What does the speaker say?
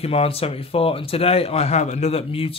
Pokemon 74, and today I have another Mewtwo.